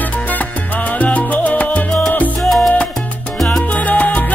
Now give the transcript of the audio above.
Para conocer la droga.